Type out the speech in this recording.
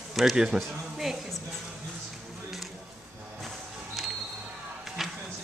Merry Christmas. Merry Christmas.